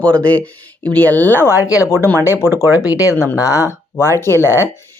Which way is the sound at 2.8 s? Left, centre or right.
Left.